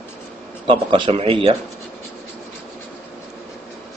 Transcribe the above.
طبقة شمعية.